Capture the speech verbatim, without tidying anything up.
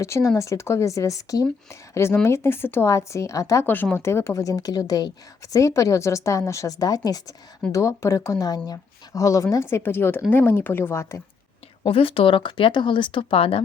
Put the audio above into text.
Причинно-наслідкові зв'язки різноманітних ситуацій, а також мотиви поведінки людей. В цей період зростає наша здатність до переконання. Головне в цей період не маніпулювати. У вівторок, п'ятого листопада,